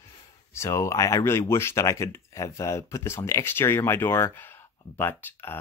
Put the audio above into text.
So I really wish that I could have put this on the exterior of my door, but